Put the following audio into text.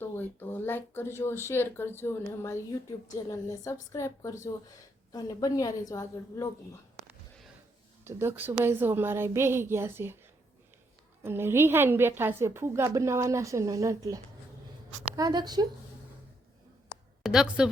હોય તો લાઈક કરજો, શેર કરજો અને અમારી યુટ્યુબ ચેનલને સબસ્ક્રાઈબ કરજો અને બન્યા રહેજો આગળ બ્લોગમાં. તો દક્ષુભાઈ જો અમારા બેસી ગયા છે અને રિહાઈન બેઠા છે, ફુગા બનાવવાના છે ને એટલે. હા દક્ષુ? દક્ષુ.